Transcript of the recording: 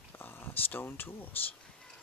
Stone tools.